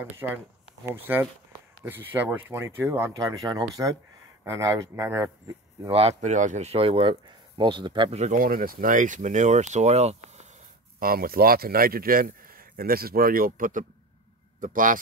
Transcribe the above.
Time to Shine Homestead. This is Shedworks 22. I'm Time to Shine Homestead, and I was remember in the last video I was going to show you where most of the peppers are going in this nice manure soil with lots of nitrogen. And this is where you'll put the plastic.